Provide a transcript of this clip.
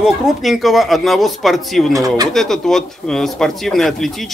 Крупненького, одного спортивного. Вот этот вот спортивный, атлетический.